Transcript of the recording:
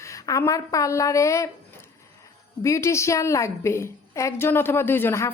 আমার পার্লারে বিউটিশিয়ান লাগবে, একজন অথবা দুইজন। হাফ।